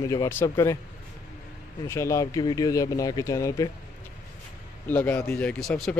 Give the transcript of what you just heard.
मुझे व्हाट्सअप करें, इंशाल्लाह आपकी वीडियो जो बना के चैनल पे लगा दी जाएगी। सबसे।